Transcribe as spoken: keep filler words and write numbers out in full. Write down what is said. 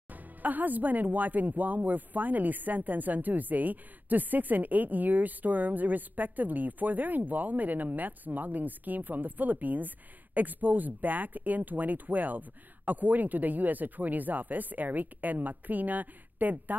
A husband and wife in Guam were finally sentenced on Tuesday to six and eight years terms respectively for their involvement in a meth smuggling scheme from the Philippines exposed back in twenty twelve. According to the U S Attorney's Office, Eric and Macrina Ted.